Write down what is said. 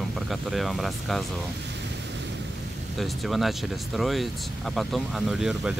Про который я вам рассказывал. То есть его начали строить, а потом аннулировали.